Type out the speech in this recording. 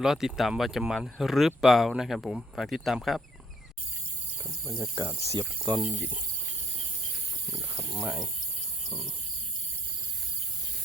รอติดตามว่าจะมันหรือเปล่านะครับผมฝากติดตามครับ ครับบรรยากาศเสียบตอนเย็น นี่นะครับไม้